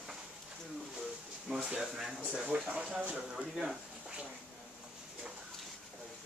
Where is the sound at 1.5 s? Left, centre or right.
Centre.